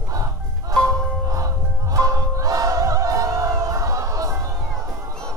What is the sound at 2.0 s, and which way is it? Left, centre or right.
Music, right.